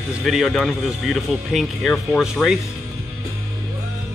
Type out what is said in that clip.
This video done for this beautiful pink Air Force Wraith.